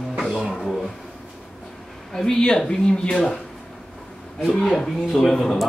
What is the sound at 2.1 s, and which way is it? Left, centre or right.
Speech, centre.